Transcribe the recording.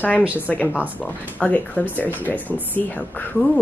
Time. It's just like impossible. I'll get closer so you guys can see how cool.